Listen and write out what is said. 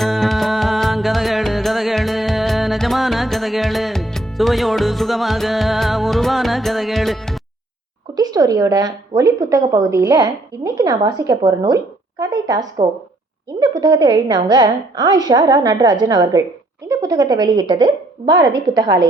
கதகேளு கதகேளு நிஜமான கதகேளு, சுவையோடு சுகமாக உருவான கதகேளு. குட்டி ஸ்டோரியோட ஒலி புத்தக பகுதியில் இன்னைக்கு நான் வாசிக்க போகிற நூல் கதை டாஸ்கோப். இந்த புத்தகத்தை எழுதினவங்க ஆயிஷா ரா நடராஜன் அவர்கள். இந்த புத்தகத்தை வெளியிட்டது பாரதி புத்தகாலயம்.